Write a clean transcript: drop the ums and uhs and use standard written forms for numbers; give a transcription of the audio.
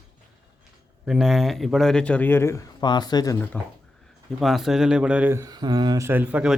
പിന്നെ ഇവിടെ ഒരു ചെറിയൊരു പാസേജ് ഉണ്ട് കേട്ടോ. ഈ പാസേജിൽ ഇവിടെ ഒരു ഷെൽഫൊക്കെ.